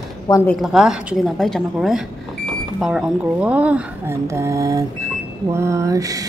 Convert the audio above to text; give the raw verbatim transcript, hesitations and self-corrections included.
One week laga chuli napai jama kore, power on kuribo and then wash.